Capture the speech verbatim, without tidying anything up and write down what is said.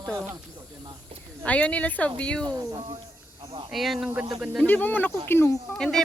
Ito. Ayaw nila sa view. Ayan, ang ganda-ganda. Hindi mo man ako kinuha. Hindi.